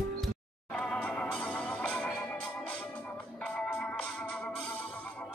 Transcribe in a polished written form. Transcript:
(no speech)